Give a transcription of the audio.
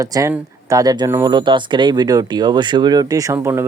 চাচ্ছেন তাদের জন্য মূলত আজকের এই ভিডিওটি। অবশ্যই ভিডিওটি সম্পূর্ণ।